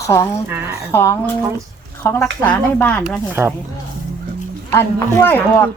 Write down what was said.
ของรักษาในบ้านว่าเถอะ ครับ อันคุ้ยออก